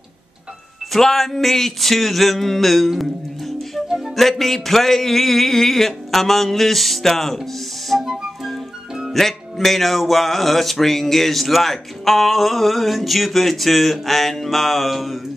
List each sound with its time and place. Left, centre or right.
0.9 s a sound: centre
4.2 s speech: centre
7.9 s music: centre
9.1 s music: centre